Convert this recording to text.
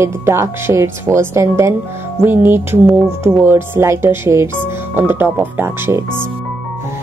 Dark shades first, and then we need to move towards lighter shades on the top of dark shades.